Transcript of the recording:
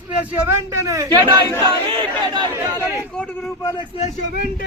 Ex gratia వెంటనే కేటాయించాలి, కేటాయించాలి. కోటి రూపాయల ఎక్స్గ్రేషియా వెంటనే.